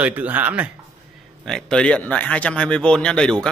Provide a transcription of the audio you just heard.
Tời tự hãm này. Đấy, tời điện lại 220V nhá, đầy đủ các.